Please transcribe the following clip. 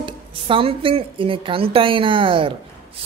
Something in a container.